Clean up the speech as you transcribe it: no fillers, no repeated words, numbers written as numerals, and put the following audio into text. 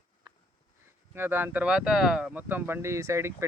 ఇంకా దాని తర్వాత మొత్తం బండి సైడ్కి.